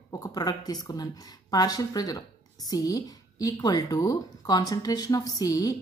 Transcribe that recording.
ఒక product తీసుకున్నాను. Partial pressure C equal to concentration of C.